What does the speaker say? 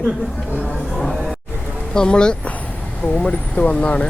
നമ്മൾ റൂമെടുത്ത് വന്നാണ്.